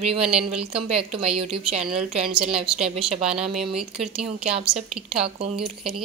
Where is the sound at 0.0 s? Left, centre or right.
Right.